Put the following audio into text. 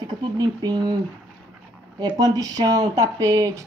Fica tudo limpinho. É pano de chão, tapete.